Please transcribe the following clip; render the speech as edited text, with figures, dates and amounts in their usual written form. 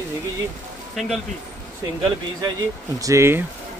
سیگی جی۔ Single piece. Single piece ہے جی۔ جی۔